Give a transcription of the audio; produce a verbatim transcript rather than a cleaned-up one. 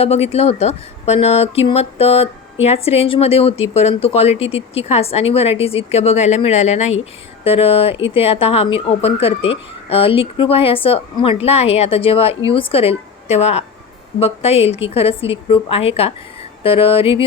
बघितलं होतं, पण किंमत ह्याच रेंजमध्ये होती, परंतु क्वालिटी तितकी खास आणि व्हरायटीज इतक्या बघायला मिळाल्या नाही. तर इथे आता हा मी ओपन करते. लीकप्रूफ आहे असं म्हटलं आहे. आता जेव्हा यूज करेल तेव्हा बघता येईल की खरंच लीकप्रूफ आहे का. तर रिव्ह्यू.